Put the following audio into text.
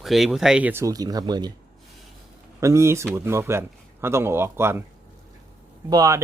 เขยผู้ไทยเฮ็ดสู่กินครับมื้อนี้ มันมีสูตรบ่เพื่อนเราต้องเอาออกก่อน บ่